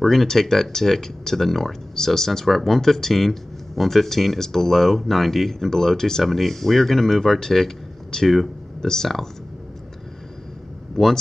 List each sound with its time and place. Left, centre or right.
0.0 s speech: centre
11.0 s speech: centre